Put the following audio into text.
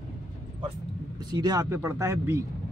और सीधे हाथ पे पड़ता है बी।